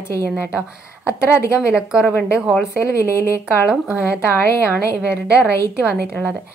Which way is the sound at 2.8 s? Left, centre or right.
Left.